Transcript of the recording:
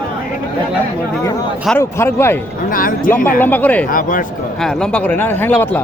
দেখলাম ওদিকে। ফারুক, ফারুক ভাই। লম্বা লম্বা করে। হ্যাঁ, বয়স্ক। হ্যাঁ, লম্বা করে না, হ্যাংলা পাতলা।